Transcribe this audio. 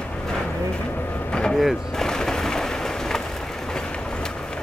It is.